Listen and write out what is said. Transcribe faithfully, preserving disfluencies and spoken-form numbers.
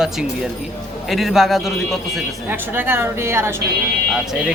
চিংড়ি আর কি। এটির বাগা দরদি কত চাইতেছে? একশো টাকা আর ওটি আড়াইশো টাকা। আচ্ছা, এটা।